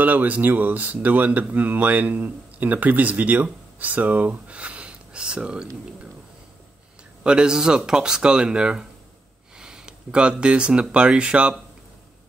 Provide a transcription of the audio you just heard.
Was New Worlds, the one mine in the previous video. So here we go. Oh, there's also a prop skull in there. Got this in the party shop.